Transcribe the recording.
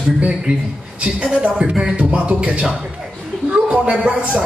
Prepare gravy. She ended up preparing tomato ketchup. Look on the bright side.